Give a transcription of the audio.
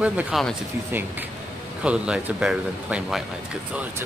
Put in the comments if you think colored lights are better than plain white lights, because those are